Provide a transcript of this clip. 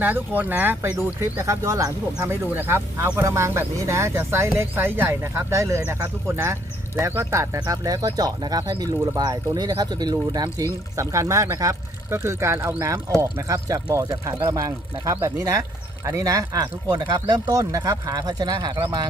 นะทุกคนนะไปดูคลิปนะครับย้อนหลังที่ผมทำให้ดูนะครับ เอากระมังแบบนี้นะ จะไซส์เล็กไซส์ใหญ่นะครับได้เลยนะครับ ทุกคนนะแล้วก็ตัดนะครับแล้วก็เจาะนะครับให้มีรูระบาย ตรงนี้นะครับจะเป็นรูน้ำทิ้งสำคัญมากนะครับ ก็คือการเอาน้ำออกนะครับ จากบ่อจากถังกระมังนะครับ แบบนี้นะ อันนี้นะทุกคนนะครับเริ่มต้นนะครับ หาภาชนะหากระมัง